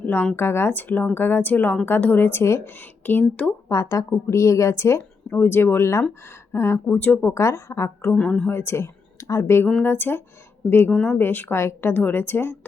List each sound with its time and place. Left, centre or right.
0.0 s speech: left
3.1 s speech: left
3.7 s a woman's voice: left
7.4 s a woman's voice: left
8.1 s a woman's voice: centre
8.4 s speech: left
10.9 s a woman's voice: centre
11.2 s speech: left